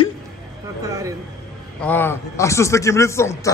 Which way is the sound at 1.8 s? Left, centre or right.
Centre.